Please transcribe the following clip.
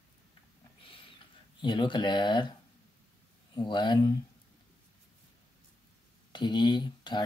Yellow color 1 3 third.